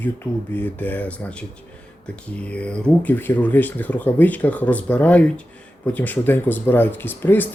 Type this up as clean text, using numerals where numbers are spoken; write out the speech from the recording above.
Ютубі, де, значить, такі руки в хірургічних рукавичках розбирають, потім швиденько збирають якийсь пристрій.